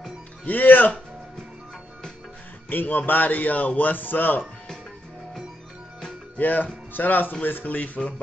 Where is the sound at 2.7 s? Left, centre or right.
Left.